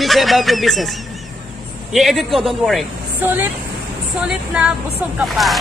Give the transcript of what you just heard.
You say about your business? I-edit ko, don't worry. Sulit, sulit na busog ka pa.